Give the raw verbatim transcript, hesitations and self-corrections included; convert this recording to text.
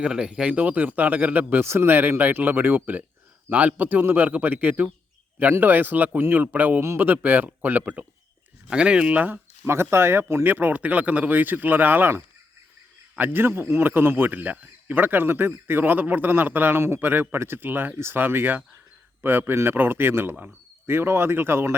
ഹൈന്ദവ തീർത്ഥാടകരുടെ ബസ്സിന് നേരെ ഉണ്ടായിട്ടുള്ള വെടിവെപ്പിൽ നാൽപ്പത്തിയൊന്ന് പേർക്ക് പരിക്കേറ്റു. രണ്ട് വയസ്സുള്ള കുഞ്ഞുൾപ്പെടെ ഒമ്പത് പേർ കൊല്ലപ്പെട്ടു. അങ്ങനെയുള്ള മഹത്തായ പുണ്യപ്രവർത്തികളൊക്കെ നിർവഹിച്ചിട്ടുള്ള ഒരാളാണ്. ഹജ്ജിന് ഉംറക്കൊന്നും പോയിട്ടില്ല. ഇവിടെ കിടന്നിട്ട് തീവ്രവാദ പ്രവർത്തനം നടത്തലാണ് മൂപ്പര് പഠിച്ചിട്ടുള്ള ഇസ്ലാമിക പിന്നെ പ്രവൃത്തി എന്നുള്ളതാണ്. തീവ്രവാദികൾക്ക് അതുകൊണ്ട്.